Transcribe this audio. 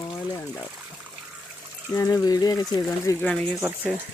പോലെ ഉണ്ടാവും. ഞാൻ വീഡിയോ ഒക്കെ ചെയ്തുകൊണ്ടിരിക്കുകയാണെങ്കിൽ കുറച്ച്.